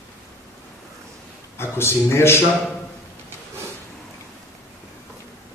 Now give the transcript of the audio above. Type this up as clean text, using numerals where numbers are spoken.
Ako si Neša,